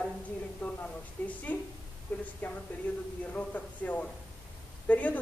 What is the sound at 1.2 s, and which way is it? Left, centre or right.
A woman's voice, centre.